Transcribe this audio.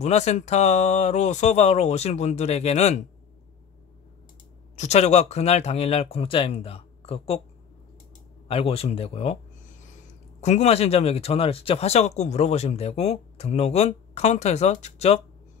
문화센터로 수업하러 오신 분들에게는 주차료가 그날 당일날 공짜입니다. 그거 꼭 알고 오시면 되고요. 궁금하신 점 여기 전화를 직접 하셔갖고 물어보시면 되고, 등록은 카운터에서 직접.